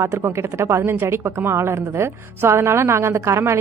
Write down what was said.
பார்த்துருக்கோம். கிட்டத்தட்ட 15 அடிக்கு பக்கமாக ஆழம் இருந்தது. ஸோ அதனால நாங்கள் அந்த கரை மேலே.